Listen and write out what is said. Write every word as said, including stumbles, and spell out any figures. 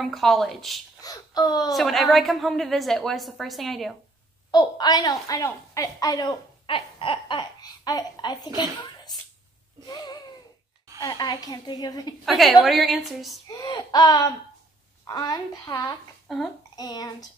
From college. Oh. So whenever I come home to visit, what is the first thing I do? Oh, I know, I know. I, I don't, I, I, I, I, I think I know this. I, I can't think of anything. Okay, what are your answers? Um, unpack Uh-huh. and